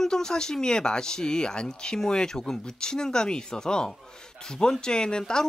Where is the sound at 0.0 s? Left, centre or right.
Centre.